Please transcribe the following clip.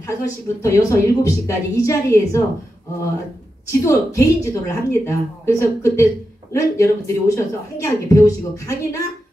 5시부터 6, 7시까지 이 자리에서 개인 지도를 합니다. 그래서 그때는 여러분들이 오셔서 한 개 한 개 배우시고 강의나.